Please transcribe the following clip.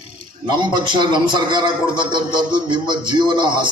ನಮ್ಮ ಪಕ್ಷ, ನಮ್ಮ ಸರ್ಕಾರ ಕೊಡ್ತಕ್ಕಂಥದ್ದು ನಿಮ್ಮ ಜೀವನ.